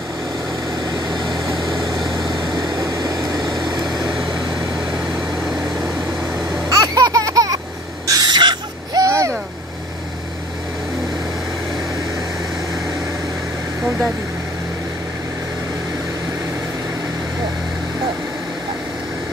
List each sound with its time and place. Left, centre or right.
2.5 s vehicle: right
3.6 s vehicle: right
6.7 s baby laughter: right
8.1 s a sound: right
9.0 s vehicle: right